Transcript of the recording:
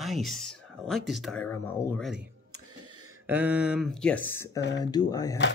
Nice. I like this diorama already. Yes, do I have